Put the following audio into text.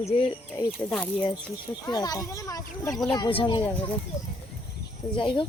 নিজের এতে দাঁড়িয়ে আছি, সত্যি কথা, এটা বলে বোঝানো যাবে না। তো যাই হোক।